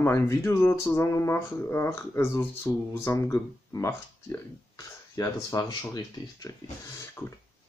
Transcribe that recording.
Ein Video so zusammen gemacht, also zusammen gemacht, ja, das war schon richtig, Jackie. Gut.